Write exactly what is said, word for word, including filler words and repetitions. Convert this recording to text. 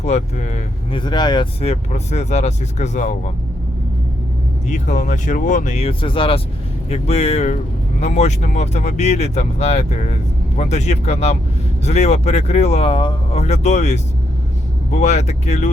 Е, Не зря я це про це зараз і сказав вам. Їхала на червоний, і оце зараз, якби на мощному автомобілі, там, знаєте, вантажівка нам зліва перекрила оглядовість. Буває таке, люди.